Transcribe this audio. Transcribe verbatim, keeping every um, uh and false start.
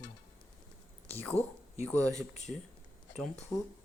이거? 이거야 쉽지. 점프?